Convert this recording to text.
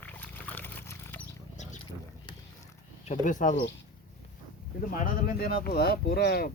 26 ಅದು. ಇದು ಮಾಡೋದ್ರಲ್ಲಿಂದ ಏನಾಗ್ತದ ಪೂರಾ.